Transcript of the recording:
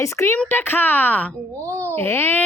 আইসক্রিমটা খা। ও। হ্যাঁ।